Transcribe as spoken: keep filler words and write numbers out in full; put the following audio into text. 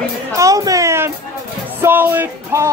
Oh man, solid pop.